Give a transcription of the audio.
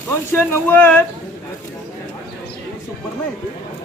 290. Super नाही.